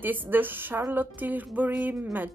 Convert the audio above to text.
It's the Charlotte Tilbury.